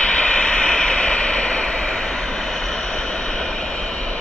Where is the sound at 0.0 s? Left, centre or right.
Left.